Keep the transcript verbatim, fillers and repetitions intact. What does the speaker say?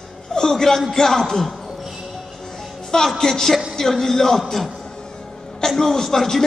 Oh gran capo, fa che cessi ogni lotta e nuovo spargimento.